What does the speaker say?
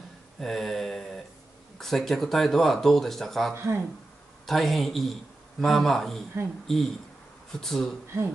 接客態度はどうでしたか？大変いい、まあまあいい、いい、普通。